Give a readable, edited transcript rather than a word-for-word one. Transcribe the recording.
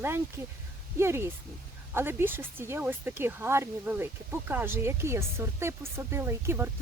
Маленькі, є різні. Але більшості є ось такі гарні, великі. Покажу, які я сорти посадила, які вартують.